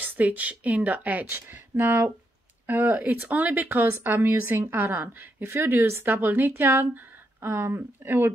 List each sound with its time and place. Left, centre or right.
0.0 s a woman's voice: right
1.3 s a woman's voice: right
4.0 s a woman's voice: right